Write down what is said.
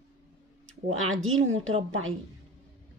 وقاعدين ومتربعين.